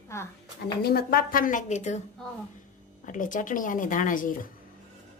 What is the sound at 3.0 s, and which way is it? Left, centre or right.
Speech, left.